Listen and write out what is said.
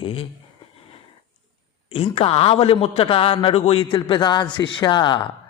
ఇంకా ఆవలి ముచ్చట నడుగోయి తెలిపేదా శిష్య.